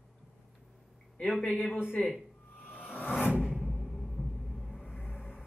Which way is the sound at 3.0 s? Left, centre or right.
Left.